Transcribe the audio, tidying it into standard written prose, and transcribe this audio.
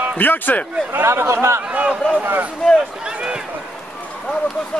Διώξε! Μπράβο, Κοσμά! Μπράβο, Κοσμά! Μπράβο, Κώστα!